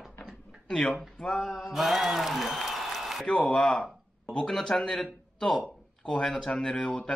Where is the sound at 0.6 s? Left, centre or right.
Centre.